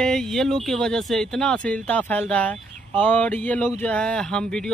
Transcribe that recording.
ये लोग की वजह से इतना अश्लीलता फैल रहा है और ये लोग जो है हम वीडियो।